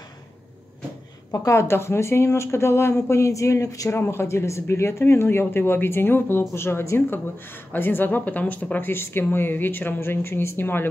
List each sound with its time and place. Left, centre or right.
1.3 s speech: left
4.0 s speech: left
7.7 s speech: left